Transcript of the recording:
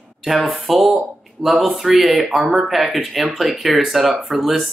To have a full level 3A armor package and plate carrier setup for